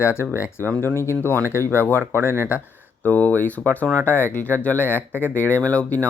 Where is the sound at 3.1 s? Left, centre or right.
Left.